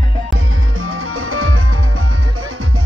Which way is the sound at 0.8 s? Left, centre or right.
Right.